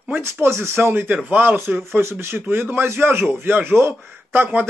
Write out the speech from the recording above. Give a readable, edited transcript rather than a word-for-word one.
Uma indisposição no intervalo, foi substituído, mas viajou, tá com a